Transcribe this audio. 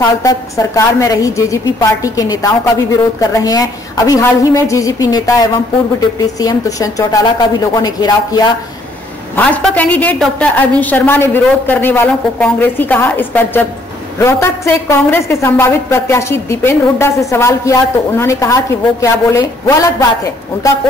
साल तक सरकार में रही जेजेपी पार्टी के नेताओं का भी विरोध कर रहे हैं। अभी हाल ही में जेजेपी नेता एवं पूर्व डिप्टी सीएम दुष्यंत चौटाला का भी लोगों ने घेराव किया। भाजपा कैंडिडेट डॉक्टर अरविंद शर्मा ने विरोध करने वालों को कांग्रेसी कहा। इस पर जब रोहतक से कांग्रेस के संभावित प्रत्याशी दीपेंद्र हुड्डा से सवाल किया तो उन्होंने कहा कि वो क्या बोले वो अलग बात है, उनका।